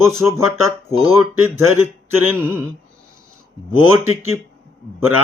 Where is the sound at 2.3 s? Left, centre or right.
Centre.